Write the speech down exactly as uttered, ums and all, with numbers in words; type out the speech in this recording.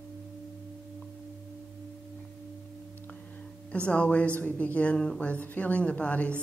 As always, we begin with feeling the body.